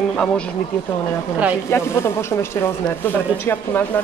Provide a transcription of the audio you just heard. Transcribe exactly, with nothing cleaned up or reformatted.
A môžeš mi tieto one na to našiť. Ja ti potom pošlem ešte rozmer. Dobre, tú čiapku máš, Martina?